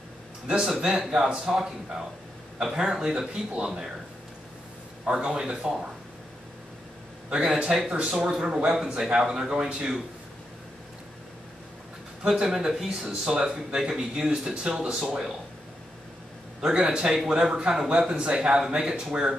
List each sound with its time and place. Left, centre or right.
0.5 s speech: centre
5.0 s speech: right
7.2 s speech: right
12.2 s speech: centre
16.6 s speech: centre